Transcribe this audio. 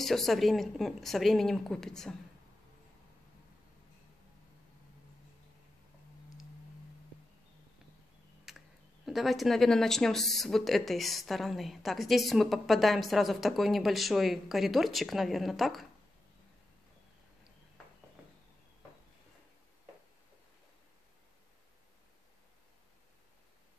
Все со временем купится. Давайте, наверное, начнем с вот этой стороны. Так, здесь мы попадаем сразу в такой небольшой коридорчик, наверное, так?